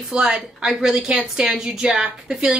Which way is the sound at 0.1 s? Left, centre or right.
Centre.